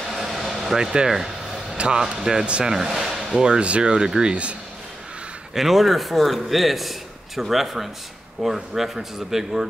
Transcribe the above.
Right there, top dead center, or 0 degrees. In order for this to reference, or reference is a big word.